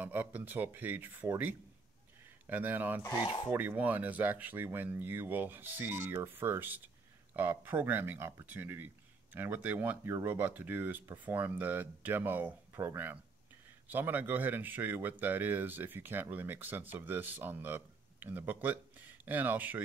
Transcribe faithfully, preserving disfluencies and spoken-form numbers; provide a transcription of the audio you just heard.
Um, up until page forty. And then on page forty-one is actually when you will see your first uh, programming opportunity. And what they want your robot to do is perform the demo program. So I'm gonna go ahead and show you what that is if you can't really make sense of this on the in the booklet. And I'll show